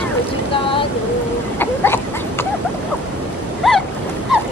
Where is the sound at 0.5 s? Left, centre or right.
Centre.